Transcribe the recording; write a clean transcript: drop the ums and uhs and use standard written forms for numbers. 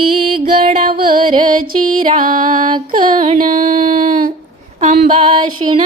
गडावरची राखण, अंबाशिण.